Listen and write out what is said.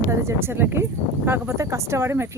ఉంటుంది జడ్చర్లకి. కాకపోతే కష్టపడి మెట్లు.